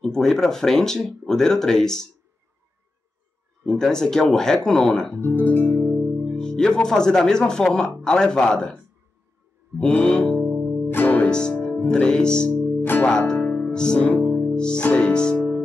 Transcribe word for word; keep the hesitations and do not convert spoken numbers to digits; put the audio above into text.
Empurrei para frente o dedo três. Então esse aqui é o Ré com nona. E eu vou fazer da mesma forma a levada. Um, dois, três, quatro, cinco, seis.